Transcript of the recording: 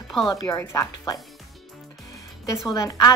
Pull up your exact flight. This will then add